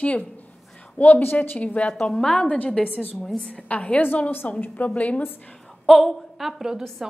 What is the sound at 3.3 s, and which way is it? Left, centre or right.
A woman's voice, left.